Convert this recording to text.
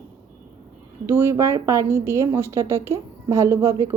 দুইবার পানি দিয়ে মশলাটাকে ভালোভাবে।